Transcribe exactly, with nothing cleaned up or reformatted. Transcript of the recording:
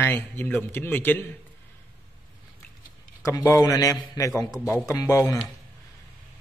Diêm lùn chín mươi chín. Combo nè anh em, đây còn bộ combo nè.